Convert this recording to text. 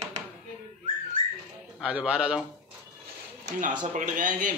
आ जाओ, बाहर आ जाओ। आशा पकड़ गए।